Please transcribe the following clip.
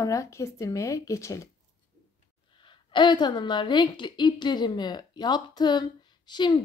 Sonra kestirmeye geçelim. Evet hanımlar, renkli iplerimi yaptım. Şimdi